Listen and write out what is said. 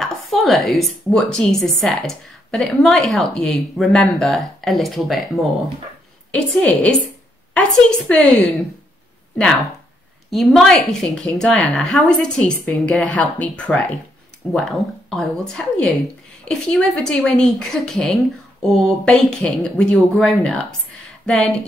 That follows what Jesus said, but it might help you remember a little bit more. It is a teaspoon. Now, you might be thinking, Diana, how is a teaspoon going to help me pray? Well, I will tell you. If you ever do any cooking or baking with your grown-ups, then